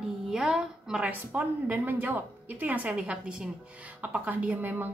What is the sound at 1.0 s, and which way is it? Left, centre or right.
A woman's voice, right.